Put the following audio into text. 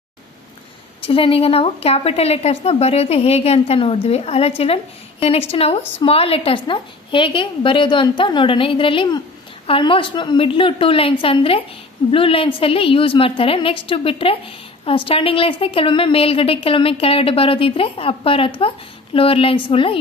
Children, ಈಗ ನಾವು capital ಲೆಟರ್ಸ್ನ ಬರೆಯೋದು ಹೇಗೆ ಅಂತ ನೋಡಿದ್ವಿ ಅಲ್ಲ ಚಿಲ್ಡ್ರನ್? ಈಗ ನೆಕ್ಸ್ಟ್ ನಾವು ಸ್ಮಾಲ್ ಲೆಟರ್ಸ್ನ ಹೇಗೆ ಬರೆಯೋದು ಅಂತ ನೋಡೋಣ. ಇದರಲ್ಲಿ ಆಲ್ಮೋಸ್ಟ್ ಮಿಡ್ಲು ಟೂ ಲೈನ್ಸ್ ಅಂದರೆ ಬ್ಲೂ ಲೈನ್ಸಲ್ಲಿ ಯೂಸ್ ಮಾಡ್ತಾರೆ. ನೆಕ್ಸ್ಟ್ ಬಿಟ್ಟರೆ ಸ್ಟ್ಯಾಂಡಿಂಗ್ ಲೈನ್ಸ್ನ ಕೆಲವೊಮ್ಮೆ ಮೇಲ್ಗಡೆ, ಕೆಲವೊಮ್ಮೆ ಕೆಳಗಡೆ ಬರೋದಿದ್ರೆ ಅಪ್ಪರ್ ಅಥವಾ ಲೋವರ್ ಲೈನ್ಸ್ಗಳನ್ನ.